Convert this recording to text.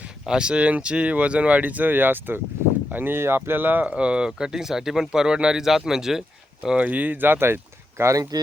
असे यांची वजनवाढीचं हे असतं. आणि आपल्याला कटिंगसाठी पण परवडणारी जात म्हणजे ही जात आहेत, कारण की.